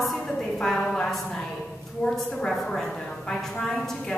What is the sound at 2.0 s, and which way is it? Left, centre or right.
A woman's voice, centre.